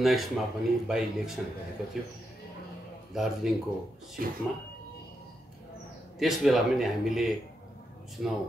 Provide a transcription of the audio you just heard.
19मा पनि by election भएको थियो दार्जिलिङको सिटमा। त्यस बेला पनि हामीले चुनाव।